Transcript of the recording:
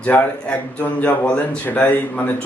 যার একজন যা বলেন সেটাই মানে।